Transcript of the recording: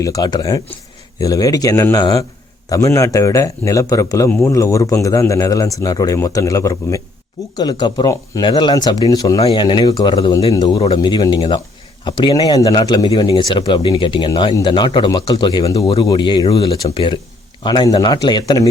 காட்டுறேன். இதில் வேடிக்கை என்னென்னா, தமிழ்நாட்டை விட நிலப்பரப்பில் 3ல் 1 பங்கு தான் இந்த நெதர்லாண்ட்ஸ் நாட்டுடைய மொத்த நிலப்பரப்புமே. பூக்களுக்கு அப்புறம் நெதர்லாண்ட்ஸ் அப்படின்னு சொன்னால் என் நினைவுக்கு வர்றது வந்து இந்த ஊரோட மிதிவண்டிங்க தான். அப்படி என்ன இந்த நாட்டில் மிதிவண்டிங்க சிறப்பு அப்படின்னு கேட்டிங்கன்னா, இந்த நாட்டோட மக்கள் தொகை வந்து 1,70,00,000 பேர். ஆனால் இந்த நாட்டில் எத்தனை